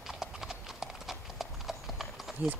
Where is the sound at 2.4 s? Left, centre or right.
Right.